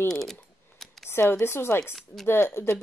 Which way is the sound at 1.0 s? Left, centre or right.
Left.